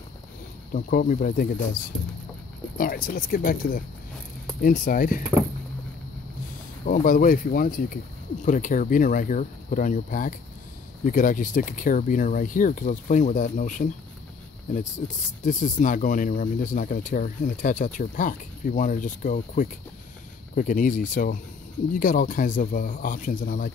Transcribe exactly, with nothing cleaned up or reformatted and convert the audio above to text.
Don't quote me, but I think it does. All right, so let's get back to the inside. Oh, and by the way, if you wanted to, you could put a carabiner right here, put it on your pack. You could actually stick a carabiner right here, 'cause I was playing with that notion. And it's, it's this is not going anywhere. I mean, this is not gonna tear, and attach that to your pack if you wanted to just go quick, quick and easy. So you got all kinds of, uh, options, and I like